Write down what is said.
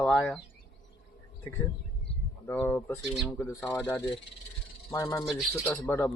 આયા, ઠીક છે. તો પછી હું કીધું સાવા દાદે મારી મમ્મી સુતા છે બરાબર.